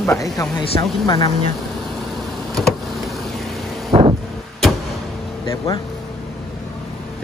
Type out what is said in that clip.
7026935 nha. Đẹp quá.